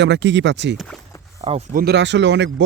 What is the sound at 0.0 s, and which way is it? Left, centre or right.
Speech, right.